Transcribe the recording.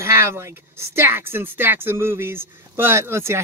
Have like stacks and stacks of movies, but let's see, I